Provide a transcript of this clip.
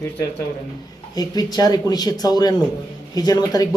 21/4/94. 21/4/1994 ही जन्मतारीख.